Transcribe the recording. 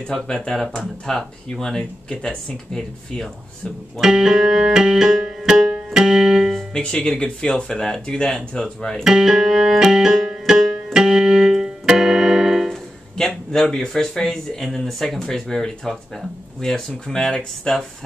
Talk about that up on the top. You want to get that syncopated feel. So one. Make sure you get a good feel for that. Do that until it's right. Again, that'll be your first phrase, and then the second phrase we already talked about. We have some chromatic stuff.